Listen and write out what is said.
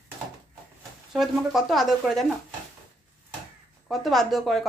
সবাই তোমাকে কত আদর করে জানো, কত আদর করে।